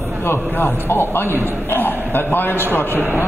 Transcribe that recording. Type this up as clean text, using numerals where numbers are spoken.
Oh, God, it's all onions. At my instruction.